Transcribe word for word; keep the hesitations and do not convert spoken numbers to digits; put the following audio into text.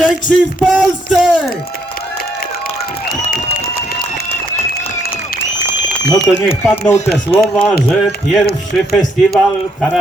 Najwięksi w Polsce! No to niech padną te słowa, że pierwszy festiwal.